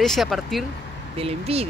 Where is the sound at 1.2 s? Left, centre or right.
Right.